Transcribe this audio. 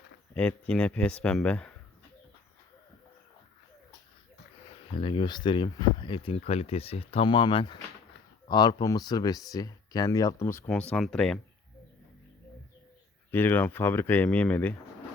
Et yine pespembe. Şöyle göstereyim. Etin kalitesi tamamen arpa mısır besisi. Kendi yaptığımız konsantre yem. 1 gram fabrika yemi yemedi.